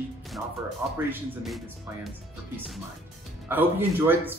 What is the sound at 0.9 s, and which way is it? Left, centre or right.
A man's voice, centre.